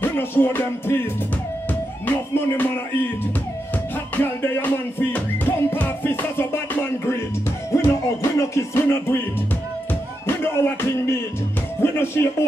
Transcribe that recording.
We no show them teeth. Enough money man a eat. Hot girl they a man feet. Come past fist as a bad man greet. We no hug, we no kiss, we no do it. We know our thing neat. We no shape.